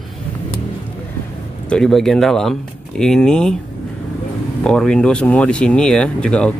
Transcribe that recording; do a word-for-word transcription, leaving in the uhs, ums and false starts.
Untuk di bagian dalam ini power window semua di sini ya, juga auto.